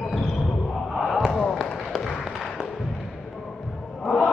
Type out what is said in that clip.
Bravo.